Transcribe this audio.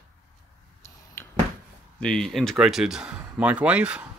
The integrated microwave.